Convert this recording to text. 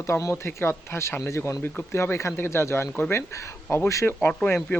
তম থেকে, অর্থাৎ সামনে যে গণবিজ্ঞপ্তি হবে এখান থেকে যারা জয়েন করবেন অবশ্যই অটো এমপিও।